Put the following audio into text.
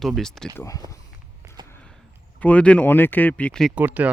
বিস্তৃত। প্রতিদিন অনেকেই পিকনিক করতে।